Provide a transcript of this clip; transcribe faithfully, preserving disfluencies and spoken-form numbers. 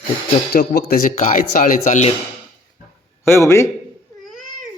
चक चक बघ त्याचे काय चाळे चाललेत. होय बबी.